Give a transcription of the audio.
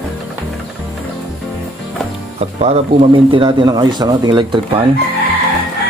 At para po ma-maintain natin ang ayos ang ating electric fan,